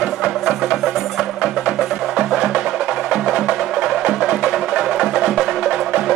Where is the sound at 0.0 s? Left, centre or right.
Centre.